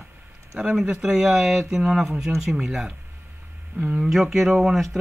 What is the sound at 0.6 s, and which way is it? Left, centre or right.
Speech, centre.